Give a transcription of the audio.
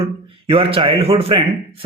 Your childhood friend.